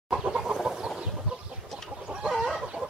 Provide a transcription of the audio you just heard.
(no speech)